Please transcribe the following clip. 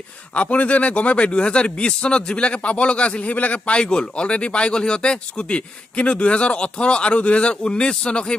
আপুনি যেনে গমেই পায়, 2020 চনত যিবিলাকে পাব লগা আছিল সেইবিলাকে পাই গ'ল, অলৰেডি পাই গ'ল সিহঁতে স্কুটি। কিন্তু 2018 আৰু 2019 চনত সেই